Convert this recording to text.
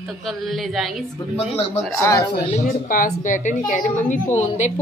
तो कल ले जाएंगे स्कूल में। और आ रहा है ना मेरे पास बैठे, नहीं कह रहे मम्मी फोन दे।